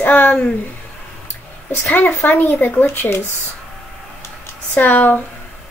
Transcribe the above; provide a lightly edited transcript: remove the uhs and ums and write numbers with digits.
It was kind of funny, the glitches. So.